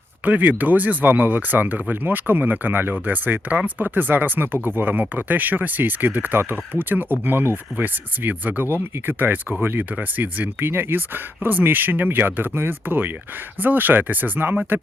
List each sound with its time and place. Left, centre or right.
0.3 s speech: right